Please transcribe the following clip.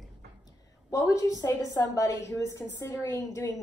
What would you say to somebody who is considering doing